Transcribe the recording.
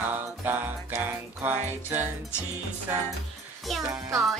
好大，赶快撑起伞。右手。